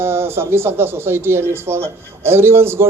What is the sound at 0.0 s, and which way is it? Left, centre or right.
Speech, right.